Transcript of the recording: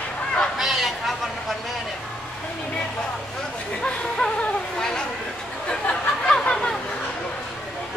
บอกแม่ยังครับวันแม่เนี่ย ไม่มีแม่ ไปแล้ว